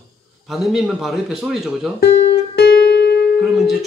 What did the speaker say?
반음이면 바로 옆에 솔이죠, 그죠? 그러면 이제.